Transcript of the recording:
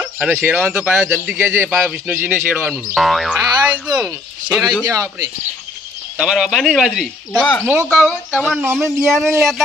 અને શેડવાનું તો પાછા જલ્દી કહેજે, પાછા વિષ્ણુજીને શેડવાનું. હા, એ તો શેરાઈ દેવા આપણે. તમારા બાબાની જ બાજરી. હું કહું, તમારા નોમે બિયારણ લેતા.